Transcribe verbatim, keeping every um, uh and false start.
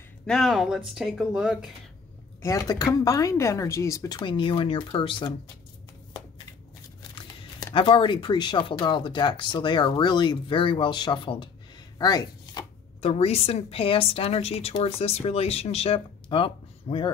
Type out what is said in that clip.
Now let's take a look at the combined energies between you and your person. I've already pre-shuffled all the decks, so they are really very well shuffled. All right, the recent past energy towards this relationship. Oh, we are.